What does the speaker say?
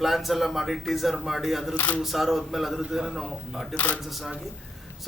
Plans ಎಲ್ಲ ಮಾಡಿ, teaser ಮಾಡಿ, ಅದ್ರದ್ದು ಸಾರು ಹೋದ್ಮೇಲೆ ಅದ್ರದ್ದು ಏನೇನೋ ಡಿಫ್ರೆನ್ಸಸ್ ಆಗಿ.